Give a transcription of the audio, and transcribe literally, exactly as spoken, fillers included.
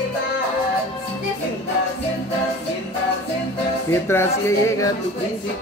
Mientras que llega tu príncipe.